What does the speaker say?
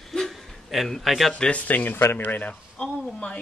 And I got this thing in front of me right now. Oh my.